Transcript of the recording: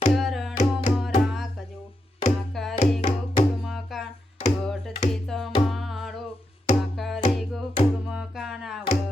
ચરણોમાં રાખજો. આખા રે ગોકુળમાં કાન વટ છે તમારો, આખા રે ગોકુળમાં કાના.